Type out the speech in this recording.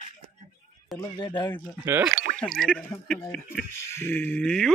चलो बेढंग से।